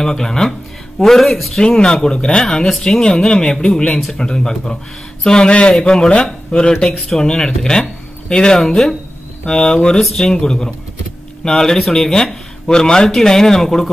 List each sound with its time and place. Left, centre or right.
0.0 s speech: centre
1.6 s speech: centre
2.4 s speech: centre